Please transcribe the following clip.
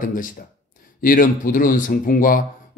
것이다. 이런 부드러운 성품과